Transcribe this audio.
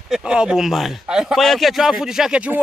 Oh, boom, man. Fire catch one foot, you shall catch you.